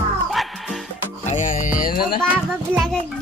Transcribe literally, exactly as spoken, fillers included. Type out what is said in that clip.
Ayan, ayan na na. Baba vlog.